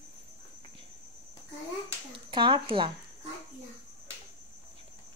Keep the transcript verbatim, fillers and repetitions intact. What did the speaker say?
কাতলা। কাতলা।